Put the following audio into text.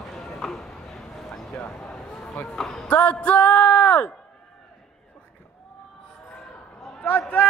喊一下。再见！再见！